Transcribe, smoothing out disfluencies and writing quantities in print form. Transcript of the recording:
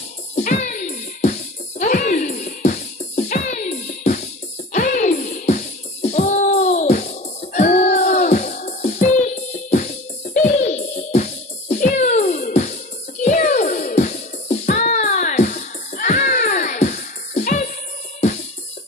M N N N O O P P Q Q R R S.